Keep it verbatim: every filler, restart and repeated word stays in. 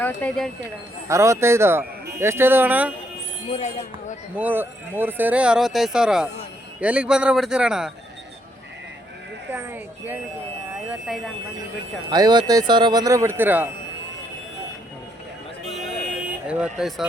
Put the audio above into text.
ಅರವತ್ತೈದು ಹೇಳ್ತೀರ. ಅರವತ್ತೈದು. ಎಷ್ಟಿದಾವೆ ಅಣ್ಣ? ಮೂರು. ಮೂರು ಮೂರು ಸೇರಿ ಅರವತ್ತೈದು ಸಾವಿರ. ಎಲ್ಲಿಗೆ ಬಂದ್ರೆ ಬಿಡ್ತೀರಣ್ಣ? ಬಿಡ್ತೇವಣ್ಣ, ಕೇಳಿ ಐವತ್ತೈದು ಹಂಗೆ ಬಂದು ಬಿಡ್ತೇವೆ. ಐವತ್ತೈದು ಸಾವಿರ ಬಂದರೆ ಬಿಡ್ತೀರಾ? ಐವತ್ತೈದು ಸಾವಿರ.